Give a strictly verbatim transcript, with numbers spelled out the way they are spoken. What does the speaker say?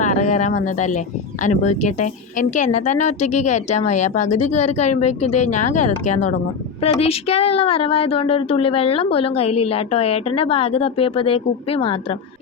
പാറ കയറാൻ വന്നതല്ലേ, അനുഭവിക്കട്ടെ. എനിക്ക് എന്നെ തന്നെ ഒറ്റയ്ക്ക് കയറ്റാൻ വയ്യ. പകുതി കയറി കഴിയുമ്പോഴേക്കും ഇതേ ഞാൻ കിതയ്ക്കാൻ തുടങ്ങും. പ്രതീക്ഷിക്കാതെയുള്ള വരവായതുകൊണ്ട് ഒരു തുള്ളി വെള്ളം പോലും കയ്യിലില്ല കേട്ടോ. ഏട്ടന്റെ ബാഗ് തപ്പിയപ്പോൾ ദേ കുപ്പി മാത്രം.